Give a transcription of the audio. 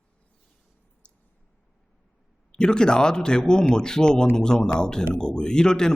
이렇게 나와도 되고 뭐 주어 one 동사 one 나와도 되는 거고요. 이럴 때는.